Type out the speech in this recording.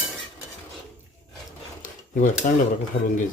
हे बघा, चांगल्या प्रकारे हलवून घ्यायचं.